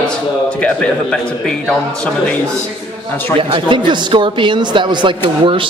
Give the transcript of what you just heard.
To get a bit of a better bead on some of these. Yeah, I think the scorpions, that was like the worst.